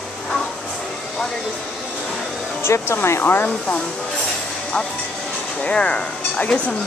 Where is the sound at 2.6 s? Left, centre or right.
Left.